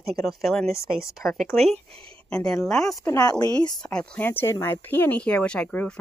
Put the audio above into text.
I think it'll fill in this space perfectly. And then last but not least, I planted my peony here, which I grew from